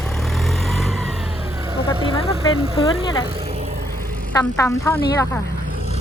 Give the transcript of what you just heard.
ปกติมันก็เป็นพื้นนี่แหละ ต่ำๆเท่านี้แหละค่ะ